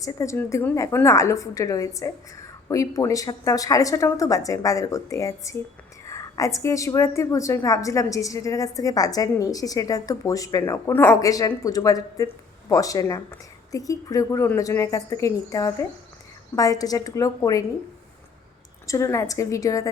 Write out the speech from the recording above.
তার জন্য দেখুন এখনও আলো ফুটে রয়েছে। ওই 6:45 6:30 মতো বাজে, বাজার করতে যাচ্ছি। আজকে শিবরাত্রি পুজো, আমি ভাবছিলাম যে ছেলেটার কাছ থেকে বাজার নিই সে ছেলেটা তো বসবে না, কোনো অকেশন পুজো বাজারতে বসে না। দেখি ঘুরে ঘুরে অন্যজনের কাছ থেকে নিতে হবে, বাজার টাজারগুলো করে নিই। চলুন আজকের ভিডিওটা।